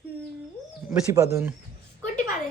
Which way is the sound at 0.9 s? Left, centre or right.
Centre.